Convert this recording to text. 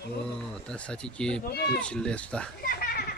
ཨོ་ད་ས་ཆ་སྐྱིད་པོ་ཅིག་སླེབས་སོང་ད།